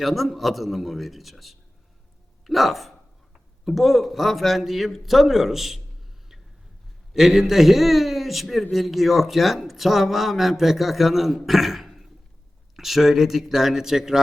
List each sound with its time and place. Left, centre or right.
0.0 s speech: centre
7.1 s speech: centre